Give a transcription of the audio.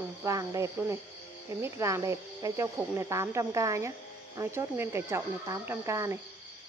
Vàng đẹp luôn này. Cái mít vàng đẹp, cây châu khủng này 800k nhé. Ai chốt nguyên cái chậu này 800k này.